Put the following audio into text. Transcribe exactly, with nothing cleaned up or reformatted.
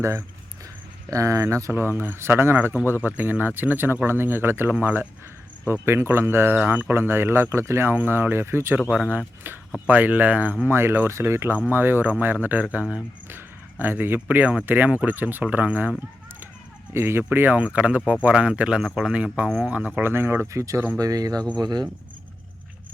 இந்த என்ன சொல்லுவாங்க, சடங்கு நடக்கும்போது பார்த்திங்கன்னா சின்ன சின்ன குழந்தைங்க கழுத்தில் மாலை. இப்போ பெண் குழந்த, ஆண் குழந்த, எல்லா கழுத்துலேயும் அவங்களுடைய ஃப்யூச்சர் பாருங்கள். அப்பா இல்லை, அம்மா இல்லை. ஒரு சில வீட்டில் அம்மாவே ஒரு அம்மா இறந்துட்டே இருக்காங்க. அது எப்படி அவங்க தெரியாமல் குடிச்சேன்னு சொல்கிறாங்க. இது எப்படி அவங்க கடந்து போக போகிறாங்கன்னு தெரில. அந்த குழந்தைங்க பாவம். அந்த குழந்தைங்களோட ஃப்யூச்சர் ரொம்பவே இதாக போகுது.